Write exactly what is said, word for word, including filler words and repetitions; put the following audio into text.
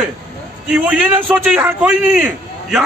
कि वो ये ना सोचे यहाँ कोई नहीं है। यहाँ।